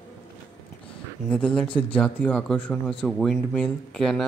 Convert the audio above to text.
নেদারল্যান্ডসের জাতীয় আকর্ষণ হচ্ছে উইন্ডমিল, ক্যানাল।